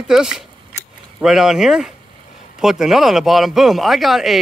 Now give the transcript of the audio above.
This right on here, put the nut on the bottom, boom. I got a